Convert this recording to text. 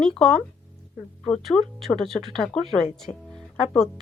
কম, প্রচুর ছোট ছোট ঠাকুর রয়েছে। আর প্রত্যেক।